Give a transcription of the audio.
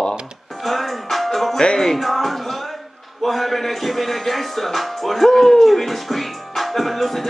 Hey. What happened to keeping it gangster? What happened to keeping it street? แล้วมันรู้สึก